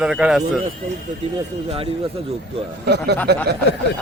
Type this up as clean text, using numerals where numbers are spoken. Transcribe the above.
2 काय असतं. वाजता उठतो, 3 वाजता उठतो, 2:30 वाजता झोपतो हा.